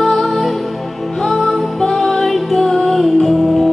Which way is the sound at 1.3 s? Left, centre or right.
Centre.